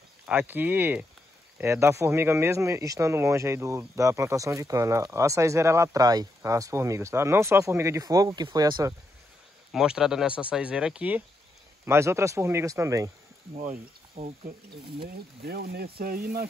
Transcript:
Aqui é da formiga mesmo estando longe aí da plantação de cana. A açaizeira ela atrai as formigas, tá? Não só a formiga de fogo, que foi essa mostrada nessa açaizeira aqui, mas outras formigas também. Olha, deu nesse aí.